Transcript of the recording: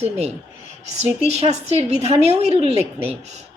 নেই, স্মৃতিশাস্ত্রের বিধানেও এর উল্লেখ নেই।